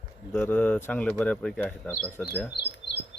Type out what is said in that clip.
दर चांगले बऱ्यापैकी आहेत आता सध्या.